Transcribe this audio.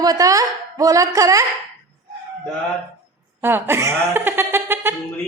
બતાવો, બોલો જ ખરા. દાળ. હા. ભાત, ડુંગળી.